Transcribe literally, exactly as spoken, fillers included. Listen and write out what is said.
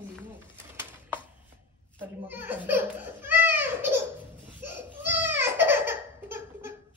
Palimwagika.